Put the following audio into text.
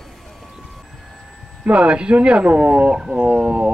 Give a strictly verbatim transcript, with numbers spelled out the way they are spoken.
まあ、非常にあの。